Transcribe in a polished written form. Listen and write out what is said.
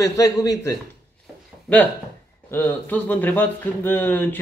Stai cuminte. Da. Toți vă întrebați când.